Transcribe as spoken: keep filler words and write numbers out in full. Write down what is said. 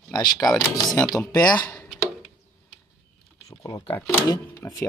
Na escala de duzentos amperes. Deixa eu colocar aqui na fiação.